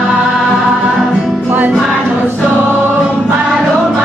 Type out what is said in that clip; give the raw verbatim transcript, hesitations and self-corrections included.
Humanos son palomas.